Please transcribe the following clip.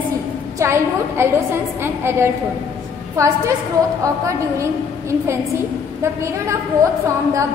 Childhood, adolescence and adulthood. Fastest growth occur during infancy, the period of growth from the